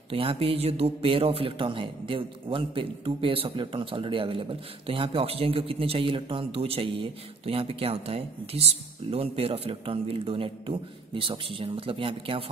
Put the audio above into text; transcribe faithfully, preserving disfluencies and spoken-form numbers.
तो यहाँ पे जो दो pair of electron है, they one two pairs of electron already available. तो यहाँ पे ऑक्सीजन को कितने चाहिए इलेक्ट्रॉन? दो चाहिए। तो यहाँ पे क्या होता है, this lone pair of electron will donate to this oxygen. मतलब यहाँ पे क्या।